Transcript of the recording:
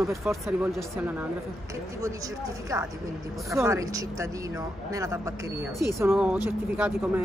Per forza rivolgersi all'anagrafe. Che tipo di certificati quindi potrà fare il cittadino nella tabaccheria? Sì, sono certificati come